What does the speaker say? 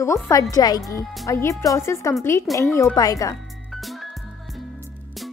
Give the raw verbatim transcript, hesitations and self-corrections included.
तो वो फट जाएगी और ये प्रोसेस कंप्लीट नहीं हो पाएगा।